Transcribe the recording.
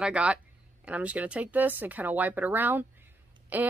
I got, and I'm just going to take this and kind of wipe it around.